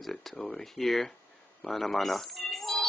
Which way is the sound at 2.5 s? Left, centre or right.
Centre.